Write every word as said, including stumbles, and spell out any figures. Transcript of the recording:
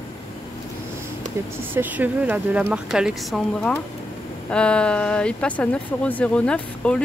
Il y a un petit sèche-cheveux là de la marque Alexandra. Euh, il passe à neuf euros zéro neuf au lieu.